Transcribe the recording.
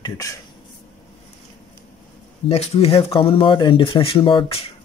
Next we have common mode and differential mode.